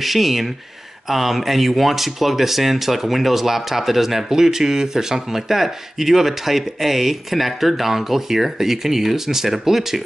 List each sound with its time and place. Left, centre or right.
0.0 s speech: centre